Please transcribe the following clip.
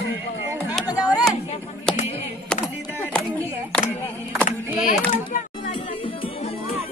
ए।